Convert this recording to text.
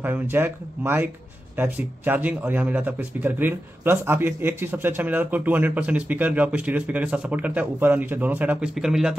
5 jack, mic, type C charging और यहाँ मिल जाता है आपको speaker grill. Plus आप एक चीज सबसे अच्छा मिल जाता है आपको 200% स्पीकर, जो आपको स्टीरियो स्पीकर के साथ सपोर्ट करता है। ऊपर और नीचे दोनों साइड आपको स्पीकर मिल जाता है।